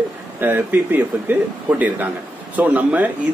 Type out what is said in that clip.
பிபிஎஃப்க்கு கூட்டியிருக்காங்க. So நம்ம